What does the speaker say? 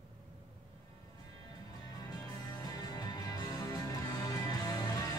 (no speech)